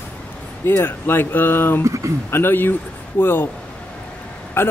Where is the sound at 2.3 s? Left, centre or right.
Left.